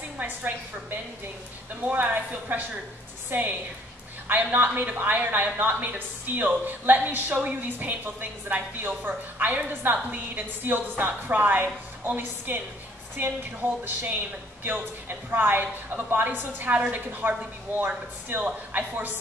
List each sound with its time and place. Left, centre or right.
0.2 s speech: right
1.9 s a woman's voice: right